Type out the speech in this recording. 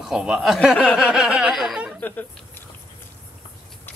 好吧。